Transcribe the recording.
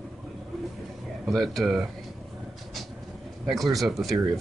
Well, that clears up the theory of